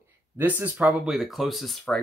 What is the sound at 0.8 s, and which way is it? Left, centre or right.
Speech, centre.